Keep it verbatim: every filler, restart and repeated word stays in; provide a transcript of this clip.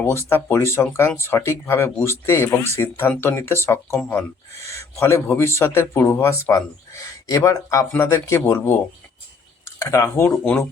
অবস্থা পরিসংখ্যান সঠিকভাবে বুঝতে এবং সিদ্ধান্ত নিতে সক্ষম হন, ফলে ভবিষ্যতের পূর্বাভাস পান। এবার আপনাদেরকে বলবো রাহুর অনু।